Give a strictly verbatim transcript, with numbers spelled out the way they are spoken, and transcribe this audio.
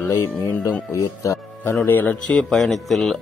மீண்டும் உயிர்த்தார். தன்னுடைய லட்சிய பயணத்தில்.